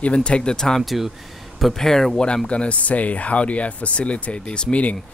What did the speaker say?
Even take the time to prepare what I'm gonna say. How do I facilitate this meeting?